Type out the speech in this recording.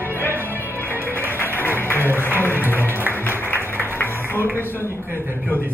네, 축하드립니다. 서울 패션위크의 대표.